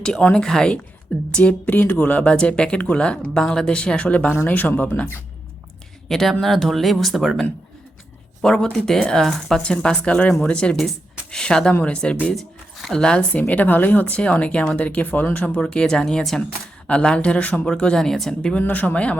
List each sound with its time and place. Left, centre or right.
0.0 s speech: centre; by 4.7 s left
6.1 s speech: centre
8.4 s speech: centre
9.6 s speech: centre
11.7 s speech: left
12.3 s speech: centre
13.5 s speech: left; by 18.5 s centre
18.6 s speech: left